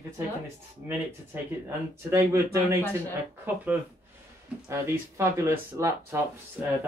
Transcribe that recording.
For taking this minute to take it, and today we're donating a couple of these fabulous laptops that